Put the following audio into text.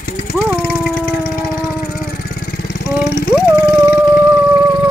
Boom, boom. Boom, boom.